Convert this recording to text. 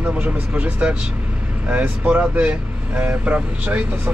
Możemy skorzystać z porady prawniczej. To są